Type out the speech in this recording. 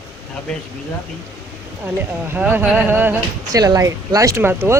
ધાબેશ ગુજરાતી. અને હા, છેલ્લા લાસ્ટમાં તો.